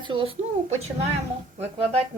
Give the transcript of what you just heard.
Цю основу починаємо викладати.